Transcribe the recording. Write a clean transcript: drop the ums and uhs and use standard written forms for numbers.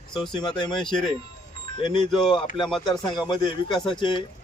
सौ सीमाताई महेश हिरे यांनी जो आपल्या मतदारसंघामध्ये विकासाचे